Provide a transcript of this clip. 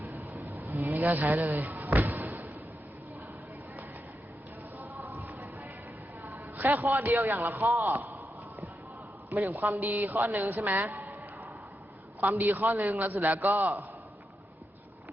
ไม่กล้าใช้เลย แค่ข้อเดียวอย่างละข้อ หมายถึงความดีข้อหนึ่งใช่ไหม ความดีข้อหนึ่งแล้วเสร็จแล้วก็